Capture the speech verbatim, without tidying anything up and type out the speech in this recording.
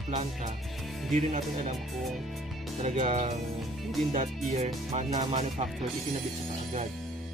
Planta, hindi rin natin alam kung talagang within that year na manufactured, ikinabit siya kaagad.